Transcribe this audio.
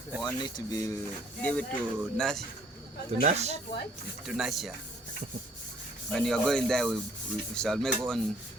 One needs to be give it to Nash. To Nash? To Nasha. When you are going there, we shall make one.